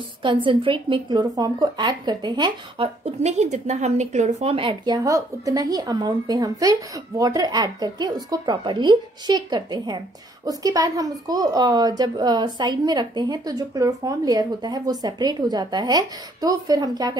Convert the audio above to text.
Concentrate में chloroform को add करते हैं और उतने ही जितना हमने क्लोरोफॉर्म ऐड किया है उतना ही अमाउंट में हम फिर वाटर ऐड करके उसको प्रॉपरली शेक करते हैं। उसके बाद हम उसको जब साइड में रखते हैं तो जो क्लोरोफॉर्म लेयर होता है वो सेपरेट हो जाता है। तो फिर हम क्या